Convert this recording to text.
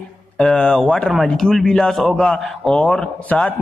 Water molecule भी loss होगा और साथ।